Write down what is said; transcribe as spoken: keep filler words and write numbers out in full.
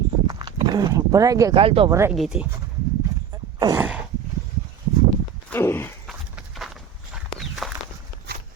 ભરાઈ ગઈ, કાલ તો ભરાઈ ગઈ હતી.